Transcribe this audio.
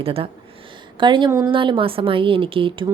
ചെയ്തത്. കഴിഞ്ഞ 3-4 മാസമായി എനിക്ക് ഏറ്റവും